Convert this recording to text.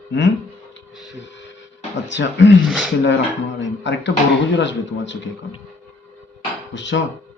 হুম, আচ্ছা, বিসমিল্লাহির রহমানির রহিম। আরেকটা বড় হুজুর আসবে তোমার চোখে এখন, বুঝছো?